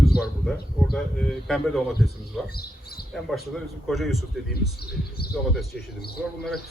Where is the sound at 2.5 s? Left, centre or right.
Left.